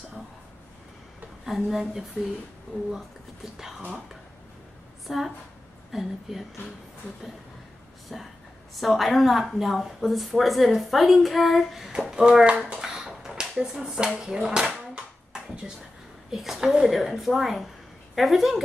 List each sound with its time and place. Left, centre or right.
1.4 s a woman's voice: centre
3.5 s speech: centre
5.0 s a woman's voice: centre
8.1 s a woman's voice: centre
12.1 s speech: centre
12.8 s a sound: centre
14.2 s speech: centre
15.3 s a sound: centre
16.3 s a woman's voice: centre